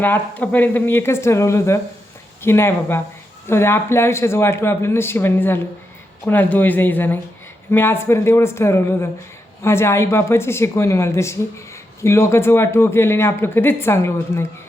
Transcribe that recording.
आत्तापर्यंत मी एकच ठरवलं होतं की नाही बाबा, जाऊ दे, आपल्या आयुष्याचं वाटोळं आपल्या नशिबाने झालं, कुणाला दोष द्यायचा नाही. मी आजपर्यंत एवढंच ठरवलं होतं. माझ्या आईबापाची शिकवण आहे मला तशी की लोकांचं वाटोळं केल्याने आपलं कधीच चांगलं होत नाही.